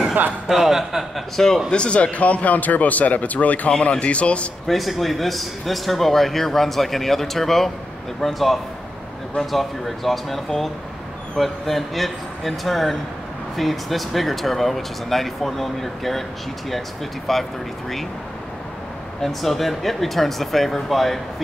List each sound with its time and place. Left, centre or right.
0.5 s speech: centre
1.3 s speech: centre
1.7 s speech: left
4.6 s speech: centre
17.3 s speech: centre
19.2 s speech: centre